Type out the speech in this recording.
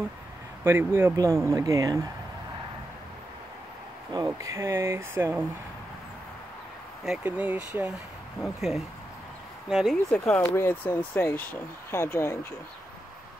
But it will bloom again. Okay, so Echinacea. Okay. Now these are called Red Sensation Hydrangea.